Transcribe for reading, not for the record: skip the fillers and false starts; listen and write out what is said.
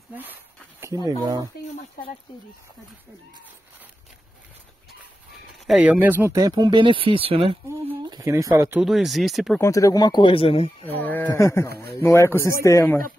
Né? Que legal. Tem uma característica diferente. É, e ao mesmo tempo um benefício, né? Uhum. Que nem fala, tudo existe por conta de alguma coisa, né? É, então, é no ecossistema.